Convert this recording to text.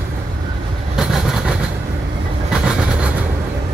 (no speech)